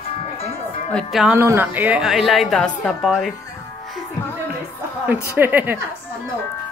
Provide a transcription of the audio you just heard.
Այդ անունը Էլայ դաստապարի։ Չէ։